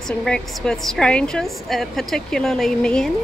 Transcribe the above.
And racks with strangers, particularly men.